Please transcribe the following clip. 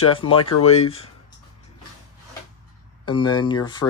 Chef microwave, and then your fridge.